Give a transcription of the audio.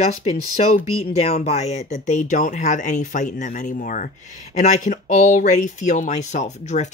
Just been so beaten down by it that they don't have any fight in them anymore. And I can already feel myself drifting.